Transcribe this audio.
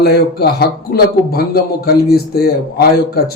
యొక్క హక్కులకు భంగము కలిగిస్తే ఆ యొక్క.